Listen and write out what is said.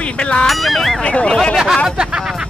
หญิงเป็นล้านยังไม่ซีเรียสเลยครับ